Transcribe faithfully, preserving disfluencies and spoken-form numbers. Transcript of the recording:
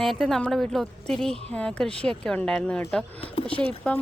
നേരത്തെ നമ്മുടെ വീട്ടിൽ ഒത്തിരി കൃഷിയൊക്കെ ഉണ്ടായിരുന്നു കേട്ടോ. പക്ഷേ ഇപ്പം.